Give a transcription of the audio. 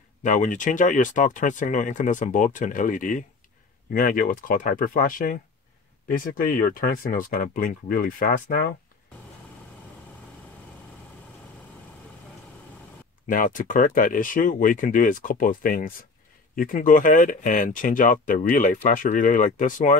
Now, when you change out your stock turn signal incandescent bulb to an LED, you're going to get what's called hyperflashing. Basically, your turn signal is going to blink really fast now. Now, to correct that issue, what you can do is a couple of things. You can go ahead and change out the relay, flasher relay like this one.